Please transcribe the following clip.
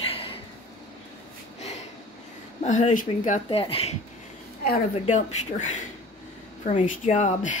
My husband got that out of a dumpster from his job.